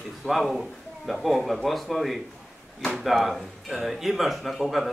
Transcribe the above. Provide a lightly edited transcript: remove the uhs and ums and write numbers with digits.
Slavu, da Bog blagoslovi i da imaš na koga da